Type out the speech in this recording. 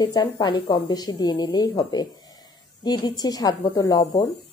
চান পানি কম বেশি দিয়ে নিলেই হবে। দিয়ে দিচ্ছি স্বাদ মতো লবণ।